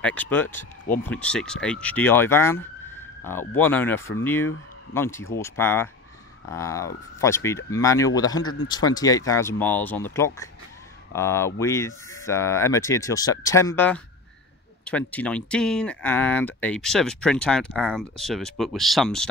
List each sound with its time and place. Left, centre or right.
0.0 s speech: centre